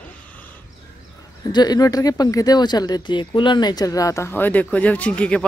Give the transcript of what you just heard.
जो इन्वर्टर के पंखे थे वो चल रहे थे, कूलर नहीं चल रहा था। और देखो जब चिंकी के पास।